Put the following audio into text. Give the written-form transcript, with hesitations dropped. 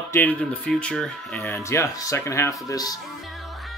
Updated in the future. And yeah, second half of this.